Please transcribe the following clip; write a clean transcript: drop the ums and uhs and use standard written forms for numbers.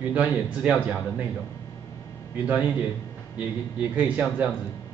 云端眼资料夹的内容，云端硬碟也可以像这样子。